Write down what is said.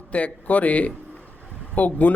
ত্যাগ করে ও গুনাহ।